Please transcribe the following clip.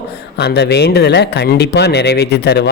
அந்த வேண்டுதலை கண்டிப்பாக நிறைவேற்றி தருவார்.